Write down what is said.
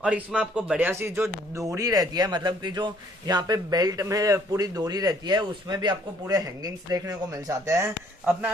और इसमें आपको बढ़िया सी जो डोरी रहती है, मतलब कि जो यहाँ पे बेल्ट में पूरी डोरी रहती है, उसमें भी आपको पूरे हैंगिंग्स देखने को मिल जाते हैं। अब मैं